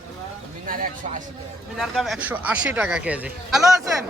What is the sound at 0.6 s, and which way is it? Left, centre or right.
Speech, right.